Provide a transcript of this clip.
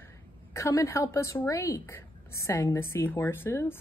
Come and help us rake, sang the seahorses.